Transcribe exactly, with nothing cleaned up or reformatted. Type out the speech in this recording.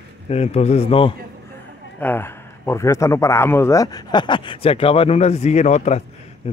Entonces no, ah, por fiesta no paramos, ¿verdad? Se acaban unas y siguen otras.